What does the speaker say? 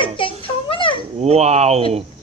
ចេញធំណា។ វ៉ាវ។